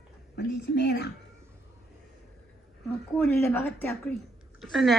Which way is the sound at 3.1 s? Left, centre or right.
Centre.